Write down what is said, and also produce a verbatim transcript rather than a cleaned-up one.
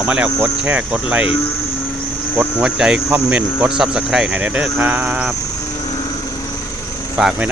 มาแล้วกดแชร์กดไลค์ กดหัวใจคอมเมนต์กด Subscribe ให้ได้เด้อครับ ฝากไว้